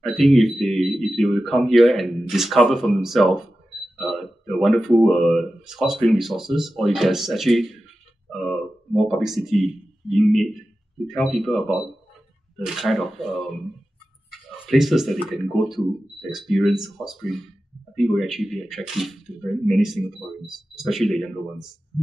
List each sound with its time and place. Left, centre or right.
0.0 s a man's voice: centre
14.7 s speech: centre